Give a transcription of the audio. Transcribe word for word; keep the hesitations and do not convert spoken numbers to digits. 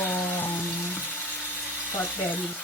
Pork belly.